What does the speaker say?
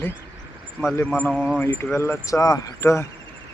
మళ్ళీ మనం ఇటు వెళ్ళొచ్చా అటు?